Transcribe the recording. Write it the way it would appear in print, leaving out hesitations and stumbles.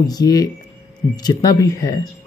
ये जितना भी है।